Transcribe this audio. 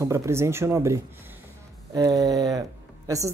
São para presente, eu não abri. Essas